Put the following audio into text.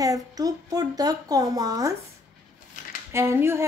Have to put the commas and you have.